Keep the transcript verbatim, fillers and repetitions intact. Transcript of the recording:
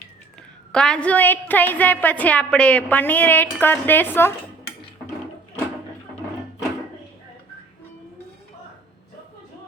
કાજુ add થઈ જાય પછી આપણે પનીર એડ કરી દઈશું.